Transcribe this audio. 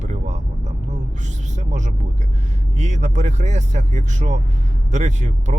Перевагу. Там, ну, все може бути. І на перехрестях, якщо, до речі, про